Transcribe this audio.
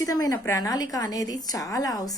ఖచ్చితమైన ప్రణాళిక అనేది చాలా అవసరం.